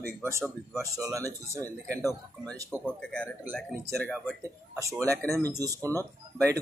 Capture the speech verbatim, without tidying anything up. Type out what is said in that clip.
Big boss show big boss షోలోనే చూసాం. ఎందుకంటే ఒక్కొక్క మనిషికి ఒక్కొక్క క్యారెక్టర్ లెక్కన ఇచ్చారు కాబట్టి ఆ షో లెక్కనే మేము చూసుకున్నాం. బయట.